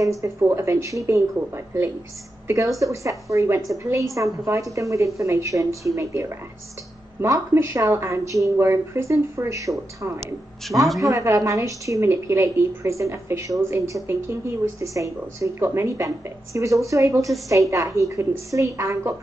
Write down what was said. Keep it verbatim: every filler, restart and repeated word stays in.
Before eventually being caught by police. The girls that were set free went to police and provided them with information to make the arrest. Mark, Michelle, and Jean were imprisoned for a short time. Mark, Excuse me? however, managed to manipulate the prison officials into thinking he was disabled, so he got many benefits. He was also able to state that he couldn't sleep and got